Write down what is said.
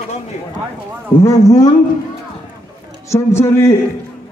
Vawkvun 70.